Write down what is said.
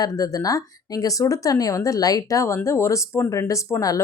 இருந்ததுன்னா நீங்கள் சுடு தண்ணியை வந்து லைட்டாக வந்து 1 ஸ்பூன் 2 ஸ்பூன் அளவு.